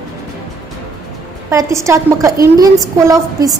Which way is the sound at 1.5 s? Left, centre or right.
Centre.